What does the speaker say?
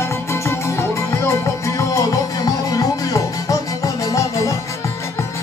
Kuću. Popio, dok je malo ljubio. La la la la la.